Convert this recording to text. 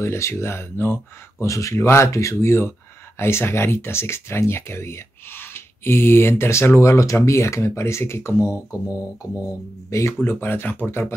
De la ciudad, ¿no? Con su silbato y subido a esas garitas extrañas que había. Y en tercer lugar, los tranvías, que me parece que como vehículo para transportar